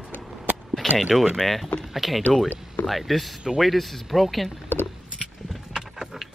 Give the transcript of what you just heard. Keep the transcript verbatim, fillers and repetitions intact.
I can't do it, man. I can't do it. Like this, the way this is broken.